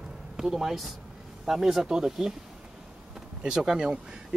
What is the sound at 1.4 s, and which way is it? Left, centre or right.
Speech, centre.